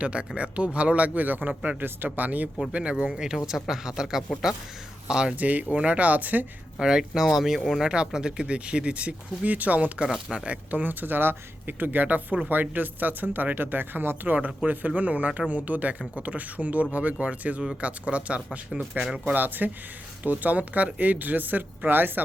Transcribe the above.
দেখেন, এত ভালো লাগবে যখন আপনার ড্রেসটা বানিয়ে পরবেন। এবং এটা হচ্ছে আপনার হাতার কাপড়টা, আর যেই ওড়নাটা আছে, রাইট now আমি ওড়নাটা আপনাদেরকে দেখিয়ে দিচ্ছি, খুবই চমৎকার। আপনার একদম হচ্ছে যারা একটু গেট আপ ফুল হোয়াইট ড্রেস চাচ্ছেন তারা এটা দেখা মাত্র অর্ডার করে ফেলবেন। ওড়নাটার মধ্যেও দেখেন কতটা সুন্দরভাবে গর্জিয়াসভাবে কাজ করা, চারপাশে কিন্তু প্যানেল করা আছে। তো চমৎকার এই ড্রেসের প্রাইস।